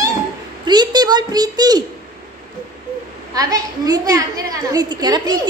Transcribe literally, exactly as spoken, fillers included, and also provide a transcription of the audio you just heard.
प्रीति बोल, प्रीति। अबे मुंह पे हाथ नहीं लगाना। प्रीति कह रहा, प्रीति।